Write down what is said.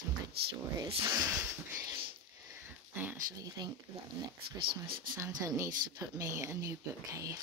Some good stories. I actually think that next Christmas Santa needs to put me a new bookcase.